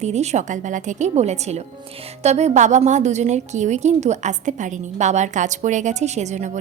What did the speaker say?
দিদি সকালবেলা থেকেই বলেছিল। তবে বাবা মা দুজনের কেউই কিন্তু আসতে পারেনি, বাবার কাজ পড়ে গেছে সেজন্য।